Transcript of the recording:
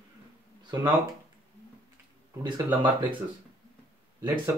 So now to discuss lumbar plexus, let's